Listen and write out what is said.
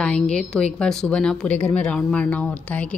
आएंगे तो एक बार सुबह ना पूरे घर में राउंड मारना होता है कि।